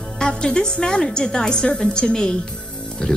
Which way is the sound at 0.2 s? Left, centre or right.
Centre.